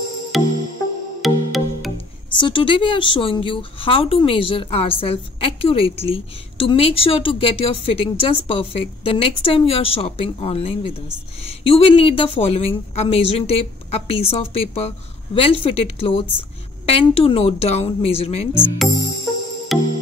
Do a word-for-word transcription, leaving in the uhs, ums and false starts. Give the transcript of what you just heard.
So today we are showing you how to measure ourselves accurately to make sure to get your fitting just perfect the next time you are shopping online with us. You will need the following: a measuring tape, a piece of paper, well-fitted clothes, pen to note down measurements.